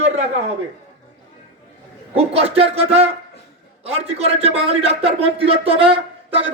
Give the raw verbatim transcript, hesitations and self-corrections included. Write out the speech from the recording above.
রাখা হবে। খুব কষ্টের কথা, আরজি করেছে বাঙালি ডাক্তার বোন তিলোত্তমা, তাকে।